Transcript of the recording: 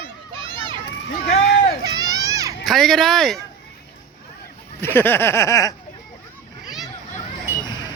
ใครก็ได้